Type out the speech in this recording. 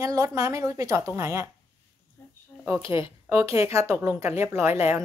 งั้นรถมาไม่รู้ไปจอดตรงไหนอะ โอเค โอเคค่ะ ตกลงกันเรียบร้อยแล้ว